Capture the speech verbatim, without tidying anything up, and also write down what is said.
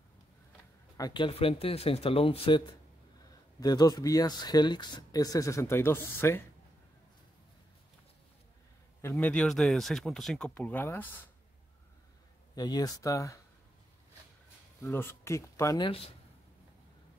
Aquí al frente se instaló un set de dos vías Helix S sesenta y dos C. El medio es de seis punto cinco pulgadas. Y ahí está los kick panels.